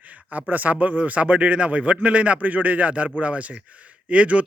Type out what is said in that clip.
આપણા સાબરડેરીના વહીવટને લઈને આપણી જોડે જે આધાર પુરાવા છે એ જો.